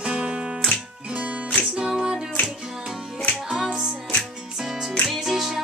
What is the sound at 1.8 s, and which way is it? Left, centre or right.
Music, centre.